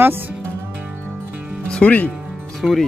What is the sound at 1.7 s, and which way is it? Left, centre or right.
Speech, centre.